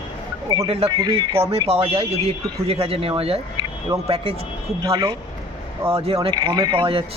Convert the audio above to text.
হোটেলটা খুবই কমে পাওয়া যায় যদি একটু খুঁজে খাজে নেওয়া যায়, এবং প্যাকেজ খুব ভালো, যে অনেক কমে পাওয়া যাচ্ছে।